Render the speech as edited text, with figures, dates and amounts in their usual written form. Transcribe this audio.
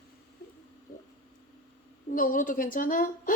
너 울어도 괜찮아?